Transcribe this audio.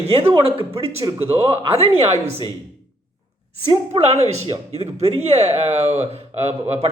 எது உனக்கு பிடிச்சிருக்குதோ அதை நீ ஆய்வு செய். சிம்பிளான விஷயம். இதுக்கு பெரிய.